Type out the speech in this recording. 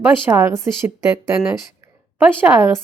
Baş ağrısı şiddetlenir. Baş ağrısı.